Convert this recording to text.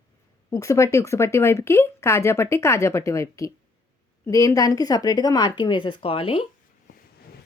ఉక్సుపట్టి ఉక్సుపట్టి వైపుకి, కాజాపట్టి కాజాపట్టి వైపుకి, దేని దానికి సపరేట్గా మార్కింగ్ వేసేసుకోవాలి.